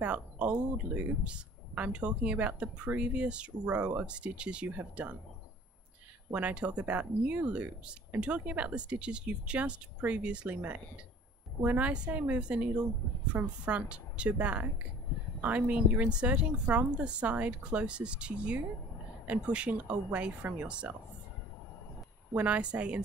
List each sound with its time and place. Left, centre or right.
0.0 s speech: centre
6.3 s speech: centre
22.3 s speech: centre